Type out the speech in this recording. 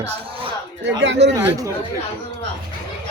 এটা আঙ্গুর।